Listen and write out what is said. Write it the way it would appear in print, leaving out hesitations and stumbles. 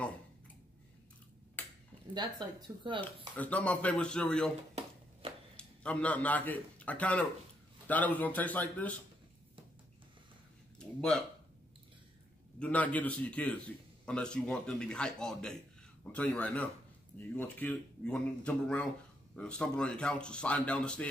That's like 2 cups. It's not my favorite cereal. I'm not knocking it. I kind of thought it was going to taste like this. But do not give this to your kids unless you want them to be hype all day. I'm telling you right now. You want your kids, you want them to jump around and stumping on your couch and sliding down the stairs.